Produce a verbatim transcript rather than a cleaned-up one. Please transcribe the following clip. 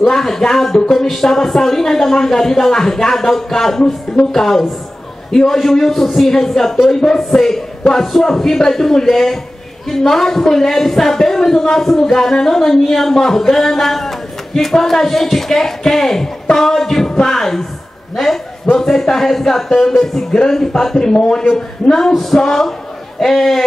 Largado, como estava Salinas da Margarida largada ao ca-, no, no caos. E hoje o Wilson sim resgatou, e você, com a sua fibra de mulher, que nós mulheres sabemos o nosso lugar, né, não, Naninha, Morgana, que quando a gente quer, quer, pode, faz, né? Você está resgatando esse grande patrimônio, não só é,